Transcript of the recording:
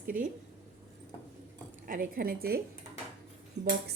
Cream. আর এখানে যে box.